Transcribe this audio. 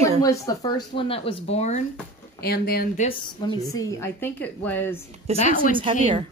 One was the first one that was born, and then this, let me see, I think it was, that This one seems heavier.